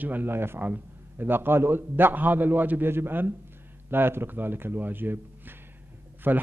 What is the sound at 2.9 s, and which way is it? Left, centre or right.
A man's voice, right.